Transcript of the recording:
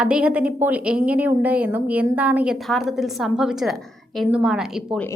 അദ്ദേഹത്തിന് ഇപ്പോൾ എങ്ങനെയുണ്ട് എന്നും എന്താണ് യഥാർത്ഥത്തിൽ സംഭവിച്ചത് എന്നുമാണ് ഇപ്പോൾ.